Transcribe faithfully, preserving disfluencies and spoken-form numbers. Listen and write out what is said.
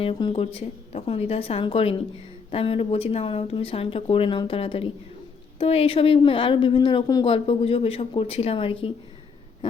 এরকম করছে। তখন দিদা স্নান করেনি, তা আমি ওটা বলছি নাও নাও তুমি স্নানটা করে নাও তাড়াতাড়ি। তো এইসবই আরও বিভিন্ন রকম গল্প গুজব এসব করছিলাম আর কি।